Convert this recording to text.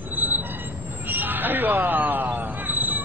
أيوه.